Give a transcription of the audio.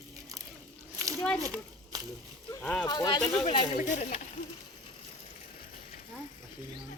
किती वाजले ते? हा, कोणतं नाव आहे?